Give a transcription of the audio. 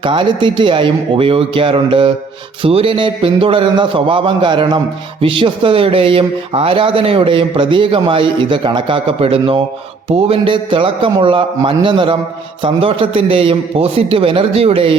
കാലിത്തീറ്റയായും ഉപയോഗിക്കാറുണ്ട്. സൂര്യനെ പിന്തുടരുന്ന സ്വഭാവം കാരണം വിശ്വസ്തതയുടെയും ആരാധനയുടെയും പ്രതീകമായി ഇത് കണക്കാക്കപ്പെടുന്നു. പൂവിന്റെ തിളക്കമുള്ള മഞ്ഞ നിറം സന്തോഷത്തിന്റെയും പോസിറ്റീവ് എനർജിയുടെയും.